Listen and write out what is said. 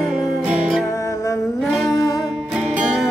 ลาลาลา